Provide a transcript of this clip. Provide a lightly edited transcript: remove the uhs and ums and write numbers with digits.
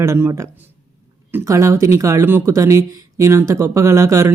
అనమాట. కళావతి నీ కాళ్ళు మొక్కుతానే, నేను అంత గొప్ప కళాకారుని.